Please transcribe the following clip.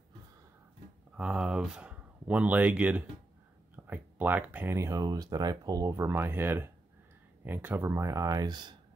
of one-legged like black pantyhose that I pull over my head and cover my eyes.